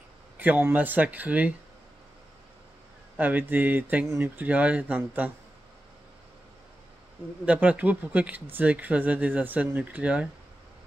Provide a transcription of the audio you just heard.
Qui ont massacré avec des tanks nucléaires dans le temps. D'après toi, pourquoi qu'ils disaient qu'ils faisaient des essais nucléaires?